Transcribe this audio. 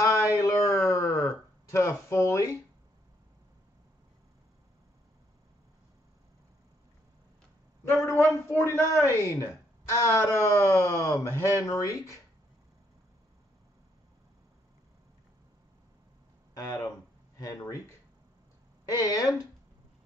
Tyler Toffoli. Number to 149, Adam Henrique. Adam Henrique. And